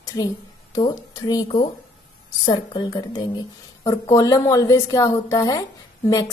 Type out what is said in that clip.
3, तो 3 को सर्कल कर देंगे। और कॉलम ऑलवेज क्या होता है?